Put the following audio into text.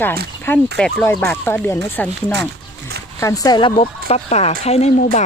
การ 1,800 บาทต่อเดือนว่าซั่นพี่น้อง การใช้ระบบประปาภายในหมู่บ้าน